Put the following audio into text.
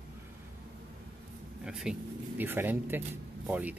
En fin, diferentes políticas.